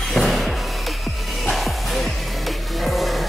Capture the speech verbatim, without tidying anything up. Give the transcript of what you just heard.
(no speech)